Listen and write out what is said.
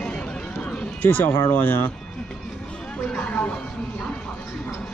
这小牌多少钱？